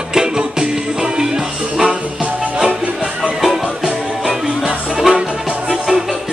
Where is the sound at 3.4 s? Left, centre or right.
Centre.